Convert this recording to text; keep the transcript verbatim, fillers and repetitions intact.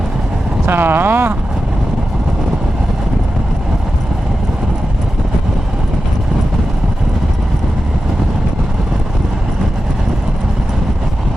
자.